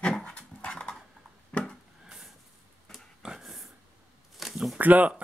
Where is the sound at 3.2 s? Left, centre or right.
Centre.